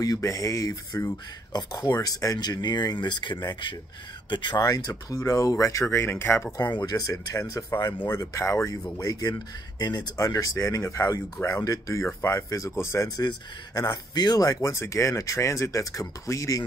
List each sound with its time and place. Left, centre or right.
0.0 s speech: left
1.1 s speech: left
2.3 s speech: left
4.6 s speech: left
6.5 s speech: left
7.3 s speech: left
8.9 s speech: left
9.8 s speech: left
13.7 s speech: left